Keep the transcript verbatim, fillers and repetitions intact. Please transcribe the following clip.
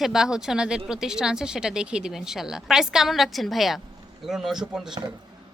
বা হচ্ছে ওনাদের প্রতিষ্ঠান আছে, সেটা দেখিয়ে দিবেন ইনশাল্লাহ। প্রাইস কেমন রাখছেন ভাইয়া? এগুলো নয়শো পঞ্চাশ টাকা।